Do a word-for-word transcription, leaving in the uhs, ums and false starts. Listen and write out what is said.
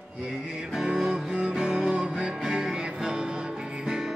ये मोह मोह के धागे।